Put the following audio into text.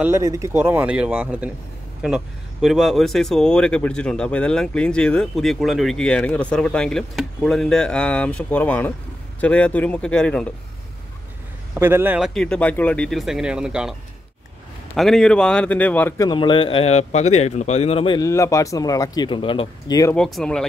നല്ല രീതിക്ക് കുറവാണ് ഈ ഒരു വാഹനത്തിന്. കണ്ടോ, ഒരു സൈസ് ഓവരൊക്കെ പിടിച്ചിട്ടുണ്ട്. അപ്പോൾ ഇതെല്ലാം ക്ലീൻ ചെയ്ത് പുതിയ കൂളന്റ് ഒഴിക്കുകയാണെങ്കിൽ റിസർവ് ടാങ്കിലും കൂളന്റിന്റെ അംശം കുറവാണ്, ചെറിയ തുരുമ്പൊക്കെ കയറിയിട്ടുണ്ട്. അപ്പോൾ ഇതെല്ലാം ഇളക്കിയിട്ട് ബാക്കിയുള്ള ഡീറ്റെയിൽസ് എങ്ങനെയാണെന്ന് കാണാം. അങ്ങനെ ഈ ഒരു വാഹനത്തിന്റെ വർക്ക് നമ്മൾ പകുതിയായിട്ടുണ്ട്. പകുതി എന്ന് പറയുമ്പോൾ എല്ലാ പാർട്സും നമ്മൾ ഇളക്കിയിട്ടുണ്ട്. കണ്ടോ, ഗിയർ ബോക്സ് നമ്മൾ